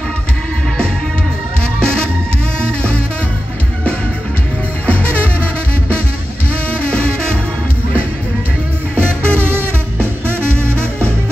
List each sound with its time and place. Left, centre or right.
4.8 s music: left
6.7 s music: left
9.3 s music: right